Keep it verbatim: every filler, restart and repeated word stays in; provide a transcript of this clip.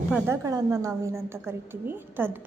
ಪದಗಳನ್ನು ನಾವೇನಂತ ಕರಿತೀವಿ? ತದ್ಭವ.